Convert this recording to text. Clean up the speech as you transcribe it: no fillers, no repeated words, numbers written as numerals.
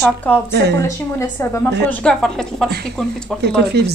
هكا بسيط ولا شي مناسبة، ما نقولش كاع فرحه، الفرح كيكون فيه تبارك الله. كيكون فيه.